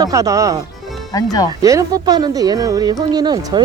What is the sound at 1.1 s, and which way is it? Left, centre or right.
Speech, centre.